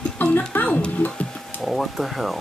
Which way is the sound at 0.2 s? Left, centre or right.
Left.